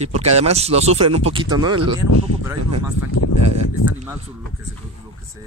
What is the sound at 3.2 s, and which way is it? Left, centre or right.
Speech, left.